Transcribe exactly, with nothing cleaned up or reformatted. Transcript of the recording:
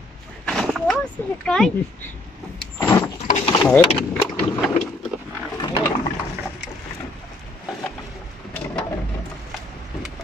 Oh, se cae. A ver.